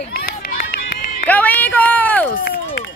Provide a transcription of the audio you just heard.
Go Eagles!